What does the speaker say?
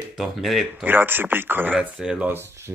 Mi ha detto. Grazie piccola. Grazie Los.